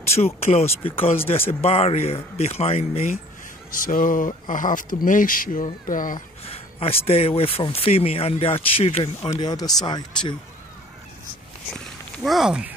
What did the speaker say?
Too close because there's a barrier behind me, so I have to make sure that I stay away from Fimi and their children on the other side too. Well,